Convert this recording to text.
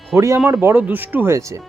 হরি আমার বড় দুষ্টু হয়েছে।